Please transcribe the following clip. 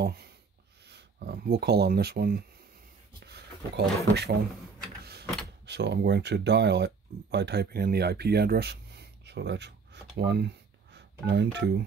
We'll call on this one. We'll call the first phone. So I'm going to dial it by typing in the IP address. So that's 192.